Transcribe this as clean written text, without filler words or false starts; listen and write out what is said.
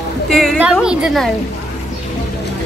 That means a no.